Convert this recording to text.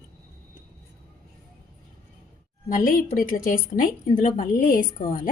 మళ్ళీ ఇప్పుడు ఇట్లా చేసుకుని ఇందులో మళ్ళీ వేసుకోవాలి.